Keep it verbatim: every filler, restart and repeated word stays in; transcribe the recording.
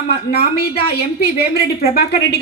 నా మీద ఎంపీ వేమిరెడ్డి ప్రభాకర్ రెడ్డి.